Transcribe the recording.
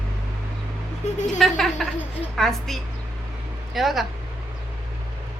हसती. हे बघा.